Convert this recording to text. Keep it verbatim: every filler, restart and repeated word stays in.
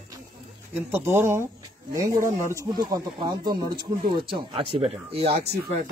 ఇంత దూరం మేము కూడా నడుచుకుంటూ కొంత ప్రాంతం నడుచుకుంటూ వచ్చాం. ఆక్సిపేట ఈ ఆక్సిపేట.